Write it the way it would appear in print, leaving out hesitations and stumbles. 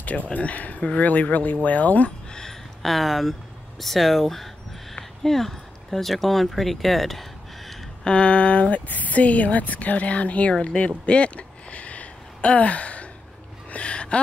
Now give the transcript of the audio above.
Doing really, really well. So yeah, those are going pretty good. Let's see, let's go down here a little bit.